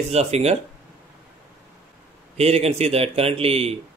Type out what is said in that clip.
This is a finger. Here you can see that currently